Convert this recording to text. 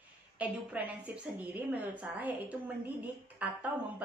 Edupreneurship sendiri menurut Sarah yaitu mendidik atau